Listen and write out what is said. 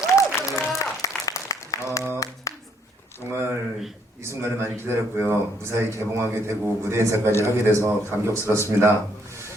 네, 정말 이 순간을 많이 기다렸고요. 무사히 개봉하게 되고 무대 인사까지 하게 돼서 감격스럽습니다.